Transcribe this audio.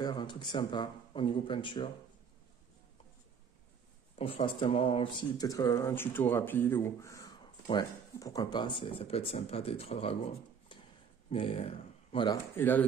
Un truc sympa au niveau peinture. On fera certainement aussi peut-être un tuto rapide ou... Ouais, pourquoi pas, ça peut être sympa des trois dragons. Mais voilà. Et là, le